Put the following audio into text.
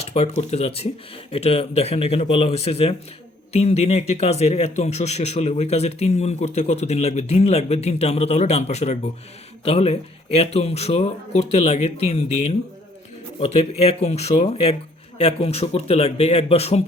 Part করতে যাচ্ছি। এটা দেখেন, এখানে বলা হয়েছে যে 3 দিনে একটি কাজের এত অংশ শেষ হলে ওই কাজের 3 গুণ করতে কত দিন লাগবে? দিন লাগবে। দিনটা আমরা তাহলে ডান পাশে রাখবো। তাহলে এত অংশ করতে লাগে 3 দিন, অতএব এক অংশ করতে লাগবে একবার।